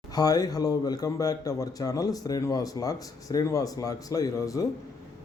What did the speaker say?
Hi, hello, welcome back to our channel Srinivas vlogs. Srinivas లాక్స్లో ఈరోజు